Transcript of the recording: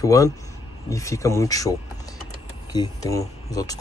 One e fica muito show. Aqui tem uns outros.